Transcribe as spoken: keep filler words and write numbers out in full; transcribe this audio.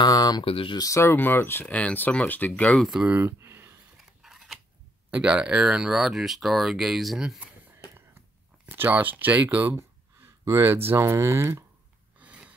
Because there's just so much and so much to go through. I got Aaron Rodgers stargazing. Josh Jacob, Red Zone.